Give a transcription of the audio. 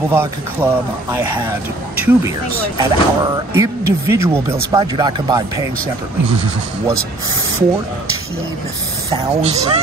Vodka Club, I had 2 beers, and our individual bills, mind you, not combined, paying separately, was 14,000.